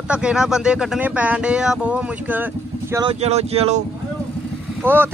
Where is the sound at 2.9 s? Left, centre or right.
Centre.